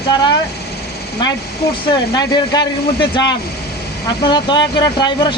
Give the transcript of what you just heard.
যারা নাইট করছে, নাইটের গাড়ির মধ্যে যান, আপনারা দয়া করে ড্রাইভারের।